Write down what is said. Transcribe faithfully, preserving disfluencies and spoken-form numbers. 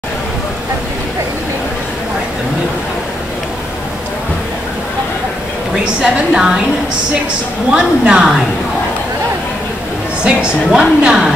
Three seven nine six one nine. Six one nine.